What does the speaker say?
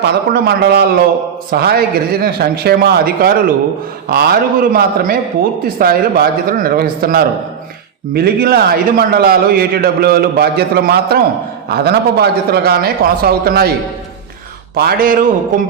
11 మండలాల్లో సహాయ గిరిజన సంక్షేమ అధికారులు 6 మాత్రమే పూర్తి స్థాయిలో బాధ్యతలు నిర్వహిస్తున్నారు. మిగిలిన 5 మండలాలు ఏటీడబ్ల్యూలు బాధ్యతలు మాత్రం అదనపు బాధ్యతలుగానే కొనసాగుతున్నాయి. పాడేరు, హుకుంపేట.